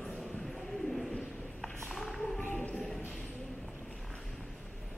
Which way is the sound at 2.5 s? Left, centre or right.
Left.